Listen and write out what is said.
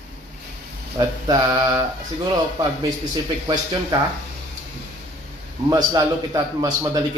But siguro pag may specific question ka, mas lalo kita at mas madali.